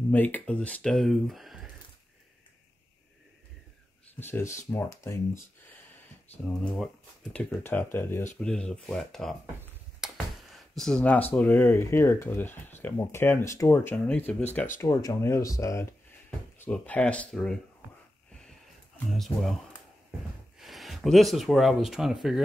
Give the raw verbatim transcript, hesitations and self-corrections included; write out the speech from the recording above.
Make of the stove. It says Smart Things. So I don't know what particular type that is, but it is a flat top. This is a nice little area here because it's got more cabinet storage underneath it, but it's got storage on the other side. It's a little pass through as well. Well, this is where I was trying to figure